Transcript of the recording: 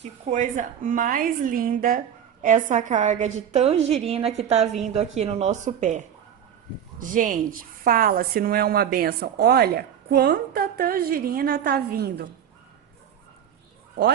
Que coisa mais linda essa carga de tangerina que tá vindo aqui no nosso pé. Gente, fala se não é uma benção. Olha quanta tangerina tá vindo.